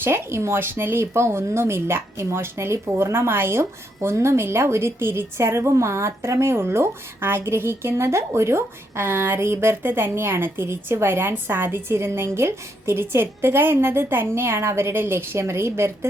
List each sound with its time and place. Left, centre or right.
0.0 s speech: right